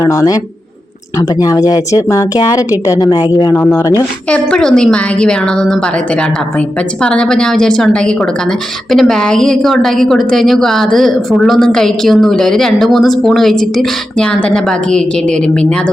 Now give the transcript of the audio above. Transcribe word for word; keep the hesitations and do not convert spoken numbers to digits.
വേണമെന്നേ. അപ്പം ഞാൻ വിചാരിച്ച് ക്യാരറ്റ് ഇട്ട് തന്നെ മാഗി വേണമെന്ന് പറഞ്ഞു. എപ്പോഴൊന്നും ഈ മാഗി വേണമെന്നൊന്നും പറയത്തില്ല കേട്ടോ. അപ്പം ഇപ്പം പറഞ്ഞപ്പോൾ ഞാൻ വിചാരിച്ചു ഉണ്ടാക്കി കൊടുക്കാമെന്ന്. പിന്നെ മാഗിയൊക്കെ ഉണ്ടാക്കി കൊടുത്തു കഴിഞ്ഞാൽ അത് ഫുള്ളൊന്നും കഴിക്കുകയൊന്നുമില്ല. ഒരു രണ്ട് മൂന്ന് സ്പൂൺ കഴിച്ചിട്ട് ഞാൻ തന്നെ ബാക്കി കഴിക്കേണ്ടി വരും. പിന്നെ അത്.